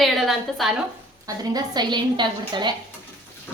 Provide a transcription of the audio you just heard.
ಹೇಳಲ್ಲ ಅಂತ ಸಾನು ಅದರಿಂದ ಸೈಲೆಂಟ್ ಆಗ್ಬಿಡ್ತಾಳೆ.